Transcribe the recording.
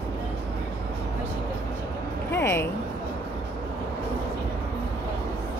Hey.